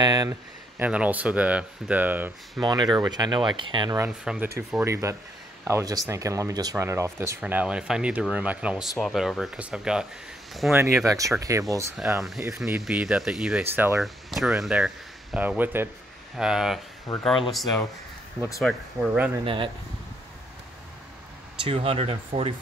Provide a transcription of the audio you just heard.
And then also the monitor, which I know I can run from the 240, but I was just thinking, let me just run it off this for now. And if I need the room, I can always swap it over because I've got plenty of extra cables, if need be, that the eBay seller threw in there with it. Regardless, though, looks like we're running at 244.